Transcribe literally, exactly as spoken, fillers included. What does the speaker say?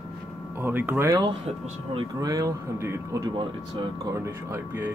Holy Grail, it was a Holy Grail, and the other one, it's a Cornish I P A.